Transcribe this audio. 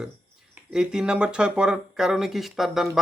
এই 3 নাম্বার 6 পড়ার কারণে কি তার দান?